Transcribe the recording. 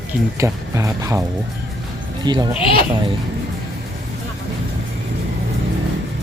กินกับปลาเผา ที่เราเอาไป